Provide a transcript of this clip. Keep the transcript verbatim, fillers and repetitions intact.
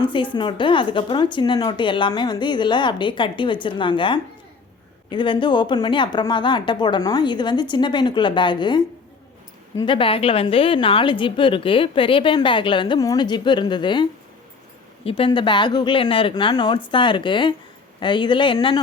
Size note, அதுக்கப்புறம் சின்ன note எல்லாமே வந்து இதில் அப்படியே கட்டி வச்சுருந்தாங்க. இது வந்து ஓப்பன் பண்ணி அப்புறமா தான் அட்டை போடணும். இது வந்து சின்ன பையனுக்குள்ள பேகு. இந்த பேக்கில் வந்து நாலு ஜிப்பு இருக்குது. பெரிய பையன் பேக்கில் வந்து மூணு ஜிப்பு இருந்தது. இப்போ இந்த பேக்குக்குள்ளே என்ன இருக்குன்னா நோட்ஸ் தான் இருக்குது. இதில் என்ன.